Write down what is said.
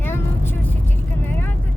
Я навчився тільки ниряти.